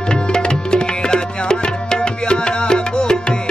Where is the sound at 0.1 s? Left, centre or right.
Left.